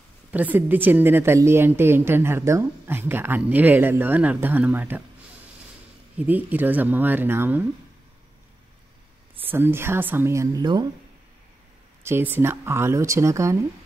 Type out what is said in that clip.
ప్రసిద్ధి చెందిన తల్లి అంటే ఏంటని అర్థం, ఇంకా అన్ని వేళల్లో అని అర్థం అన్నమాట. ఇది ఈరోజు అమ్మవారి నామం. సంధ్యా సమయంలో చేసిన ఆలోచన కానీ,